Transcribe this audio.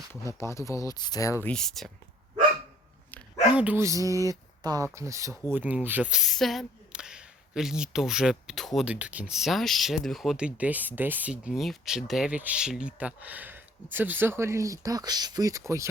Понападувало це листя. Ну, друзі, так, на сьогодні вже все. Літо вже підходить до кінця, ще виходить десь 10 днів чи 9 ще літа. Це взагалі так швидко.